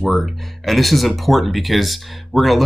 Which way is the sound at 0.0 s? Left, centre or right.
Centre.